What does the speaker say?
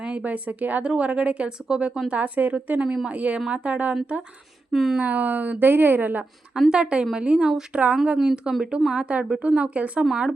ನಿಭಾಯ್ಸೋಕ್ಕೆ. ಆದರೂ ಹೊರಗಡೆ ಕೆಲ್ಸಕ್ಕೆ ಹೋಗ್ಬೇಕು ಅಂತ ಆಸೆ ಇರುತ್ತೆ ನಮಗೆ, ಮಾತಾಡೋ ಅಂಥ ಧೈರ್ಯ ಇರೋಲ್ಲ. ಅಂಥ ಟೈಮಲ್ಲಿ ನಾವು ಸ್ಟ್ರಾಂಗಾಗಿ ನಿಂತ್ಕೊಂಬಿಟ್ಟು ಮಾತಾಡಿಬಿಟ್ಟು ನಾವು ಕೆಲಸ.